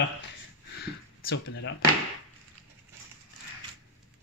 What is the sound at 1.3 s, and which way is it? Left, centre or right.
Speech, left.